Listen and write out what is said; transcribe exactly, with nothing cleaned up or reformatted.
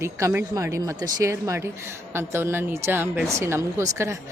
Comment ಮಾಡಿ ಮತ್ತು share ಮಾಡಿ. ಅಂಥವ್ರನ್ನ ನಿಜ ಬೆಳೆಸಿ ನಮಗೋಸ್ಕರ.